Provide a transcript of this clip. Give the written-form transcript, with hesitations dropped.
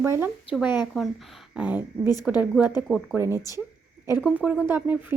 চুবাই এখন বিস্কুটের গুঁড়াতে কোট করে নিচ্ছি। এরকম করে কিন্তু আপনি।